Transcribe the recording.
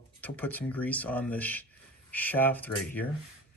To put some grease on this shaft right here.